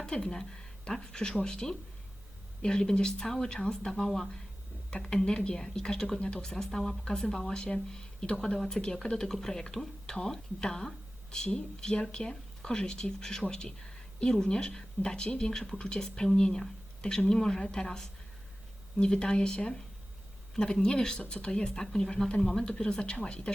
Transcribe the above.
Negatywne, tak, w przyszłości, jeżeli będziesz cały czas dawała tak energię i każdego dnia to wzrastała, pokazywała się i dokładała cegiełkę do tego projektu, to da Ci wielkie korzyści w przyszłości i również da Ci większe poczucie spełnienia. Także mimo że teraz nie wydaje się, nawet nie wiesz, co to jest, tak? Ponieważ na ten moment dopiero zaczęłaś i też